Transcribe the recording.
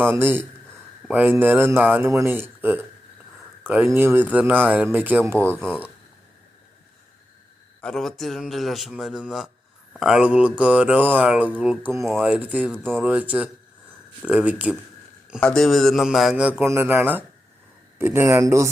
തീയതി വൈകുന്നേരം 4 മണി കഴിഞ്ഞ് വിതരണം ആരംഭിക്കാൻ പോകുന്നത്. 62 ലക്ഷം വരുന്ന ആളുകൾക്ക് ഓരോ ആളുകൾക്കും 3200 വെച്ച് ലഭിക്കും. ആദ്യ വിതരണം ബാങ്ക് അക്കൗണ്ടിലാണ്. പിന്നെ 2 ദിവസം.